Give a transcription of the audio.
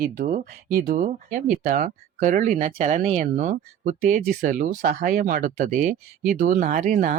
ಇದು ನಿಯಮಿತ ಕರುಳಿನ ಚಲನೆಯನ್ನು ಉತ್ತೇಜಿಸಲು ಸಹಾಯ ಮಾಡುತ್ತದೆ. ಇದು ನಾರಿನ.